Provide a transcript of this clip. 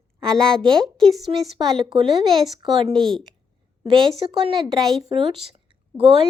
అలాగే కిస్మిస్ పలుకులు వేసుకోండి. వేసుకున్న dry fruits gold.